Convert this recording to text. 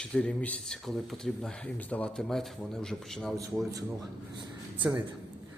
4 місяці, коли потрібно їм здавати мед, вони вже починають свою ціну цінити.